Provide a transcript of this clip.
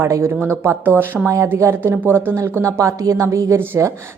പടയൊരുങ്ങുന്നു. 10 വർഷമായി അധികാരത്തിന് പുറത്തു നിൽക്കുന്ന പാർട്ടിയെ നവീകരിച്ച്